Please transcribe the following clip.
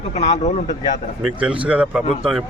ఒక 4 రోజులు ఉంటుంది జాతర. మీకు తెలుసు కదా, ప్రభుత్వం.